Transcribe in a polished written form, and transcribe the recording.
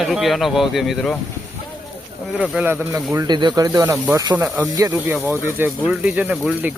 રૂપિયાનો ભાવ થયો મિત્રો. તો મિત્રો, પહેલાં તમને ગુલટી દેખાડી દો અને 211 રૂપિયા ભાવ થયો છે. ગુલટી છે ને ગુલટી.